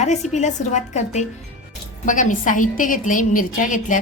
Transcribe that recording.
रेसिपीला सुरुवात करते. बघा, मी साहित्य घेतलंय, मिरच्या घेतल्यात.